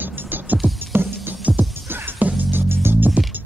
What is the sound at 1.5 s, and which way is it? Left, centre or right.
Music, right.